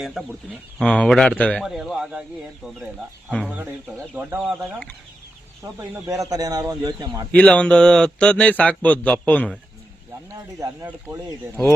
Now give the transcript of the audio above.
ಅಂತ ಬಿಡ್ತೀನಿ. ಓಡಾಡ್ತವೆ. ಮರಿ ಅಲ್ವಾ, ಹಾಗಾಗಿ ಏನ್ ತೊಂದರೆ ಇಲ್ಲ, ಅದ್ರೊಳಗಡೆ ಇರ್ತವೆ. ದೊಡ್ಡವಾದಾಗ ಸ್ವಲ್ಪ ಇನ್ನು ಬೇರೆ ತರ ಏನಾದ್ರು ಒಂದು ಯೋಚನೆ ಮಾಡ್ತೀನಿ. ಇಲ್ಲ, ಒಂದು 10-15 ಸಾಕ್ಬೋದು ದಪ್ಪವನು. 12 ಇದೆ, 12 ಕೋಳಿ ಇದೆ. ಓ.